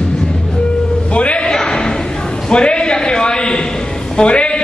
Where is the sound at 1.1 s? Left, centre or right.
Left.